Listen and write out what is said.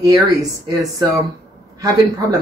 Aries is having problem.